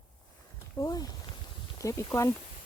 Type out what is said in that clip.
โอ้ย เก็บอีกก่อน